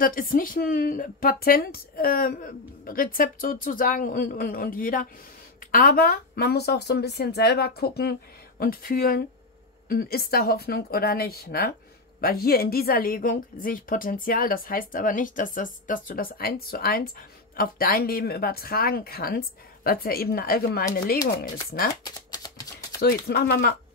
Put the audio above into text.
Das ist nicht ein Patentrezept sozusagen und jeder. Aber man muss auch so ein bisschen selber gucken und fühlen, ist da Hoffnung oder nicht, ne? Weil hier in dieser Legung sehe ich Potenzial. Das heißt aber nicht, dass du das 1:1 auf dein Leben übertragen kannst, weil es ja eben eine allgemeine Legung ist, ne? So, jetzt machen wir mal.